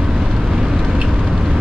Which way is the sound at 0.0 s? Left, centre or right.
Centre.